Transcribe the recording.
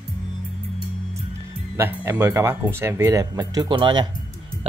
Đây, em mời các bác cùng xem vẻ đẹp mặt trước của nó nha.